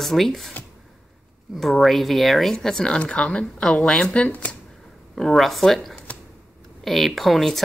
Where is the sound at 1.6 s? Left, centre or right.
Centre.